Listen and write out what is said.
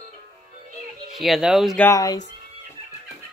Hear those guys?